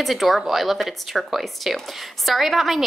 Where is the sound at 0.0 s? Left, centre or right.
Centre.